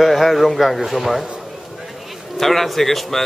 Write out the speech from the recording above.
Harður umgangur í summar. Tað verður heilt sikkurt, men